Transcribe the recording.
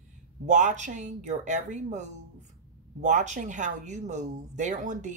Watching your every move, watching how you move. They're on